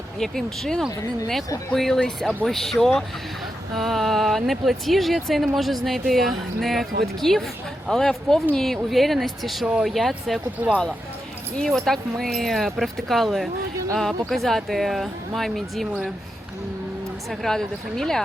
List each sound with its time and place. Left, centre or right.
0.2 s speech: centre
0.9 s speech: left
1.7 s speech: centre
11.6 s speech: centre
17.2 s speech: centre